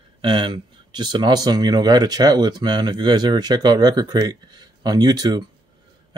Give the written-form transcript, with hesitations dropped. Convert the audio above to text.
And just an awesome, you know, guy to chat with, man. If you guys ever check out Record Crate on YouTube.